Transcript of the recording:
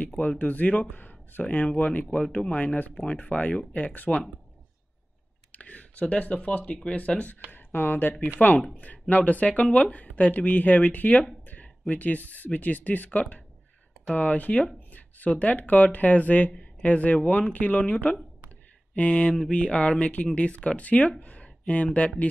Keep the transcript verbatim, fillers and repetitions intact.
Equal to zero, so M one equal to minus zero point five x one. So that's the first equations uh, that we found. Now the second one that we have it here, which is which is this cut uh, here. So that cut has a has a one kilonewton, and we are making these cuts here, and that